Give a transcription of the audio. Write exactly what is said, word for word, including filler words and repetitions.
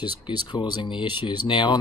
Is, is causing the issues. Now, on